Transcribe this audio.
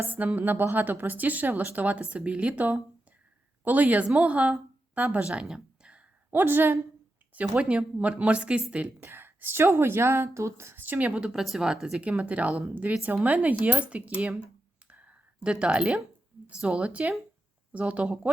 Набагато простіше влаштувати собі літо, коли є змога та бажання. Отже, сьогодні морський стиль. З чого я тут, з чим я буду працювати, з яким матеріалом? Дивіться, у мене є ось такі деталі в золоті, золотого.